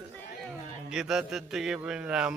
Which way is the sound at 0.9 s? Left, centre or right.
Centre.